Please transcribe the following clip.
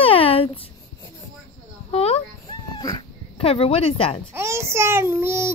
That? Huh? Carver, what is that? It's a me.